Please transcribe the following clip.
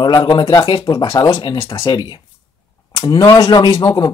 Largometrajes pues basados en esta serie. No es lo mismo, como